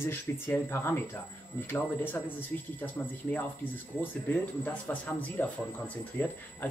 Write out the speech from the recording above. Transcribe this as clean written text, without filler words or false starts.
Speziellen Parameter. Und ich glaube, deshalb ist es wichtig, dass man sich mehr auf dieses große Bild und das, was haben Sie davon konzentriert, als